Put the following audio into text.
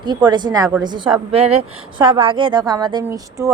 কি করেছি না করেছি সব বেড়ে সব আগে দেখো আমাদের মিষ্টু।